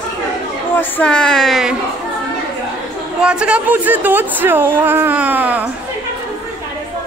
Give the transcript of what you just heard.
哇塞！哇，这个布置多久啊？